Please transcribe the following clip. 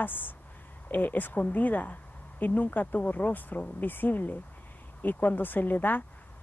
Escondida y nunca tuvo rostro visible. Y cuando se le da.